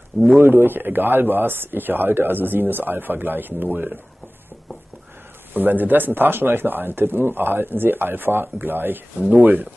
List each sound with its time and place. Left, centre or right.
0.4 s speech: right
5.5 s speech: right